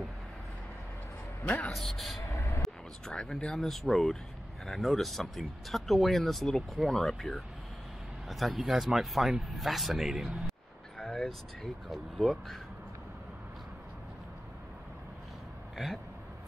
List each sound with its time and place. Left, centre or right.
1.7 s speech: centre
2.2 s a sound: left
3.1 s speech: centre
15.7 s speech: centre